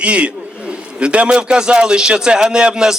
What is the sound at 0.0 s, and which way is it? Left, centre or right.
A man's voice, right.